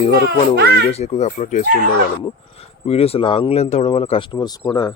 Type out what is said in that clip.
ఇదివరకు మనం వీడియోస్ ఎక్కువగా అప్లోడ్ చేస్తుండే వాళ్ళము. Videos long length అవడం వల్ల కస్టమర్స్ కూడా.